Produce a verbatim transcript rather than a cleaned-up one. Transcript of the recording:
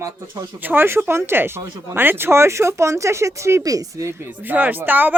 মাত্র ছয়শো। ছয়শো পঞ্চাশ, মানে ছয়শো পঞ্চাশে three piece. Three piece. তাও আবার।